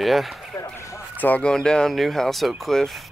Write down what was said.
Yeah, it's all going down. New house, Oak Cliff.